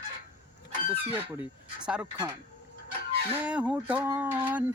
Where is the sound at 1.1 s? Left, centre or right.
Centre.